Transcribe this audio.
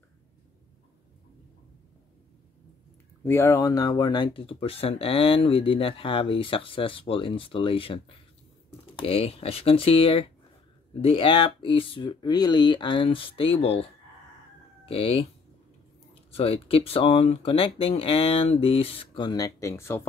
We are on our 92% and we did not have a successful installation. Okay, as you can see here, the app is really unstable. Okay, so it keeps on connecting and disconnecting. So